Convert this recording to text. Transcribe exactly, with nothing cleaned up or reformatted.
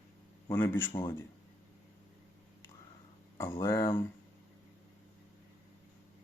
Вони більш молоді. Але.